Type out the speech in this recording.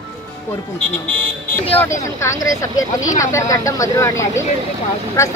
కోరుకుంటున్నాము. డివిజన్ కాంగ్రెస్ అభ్యర్థిని, నా పేరు గడ్డం మధురవాణి అండి.